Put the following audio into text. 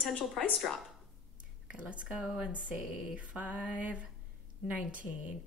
Potential price drop. Okay, let's go and see. 519.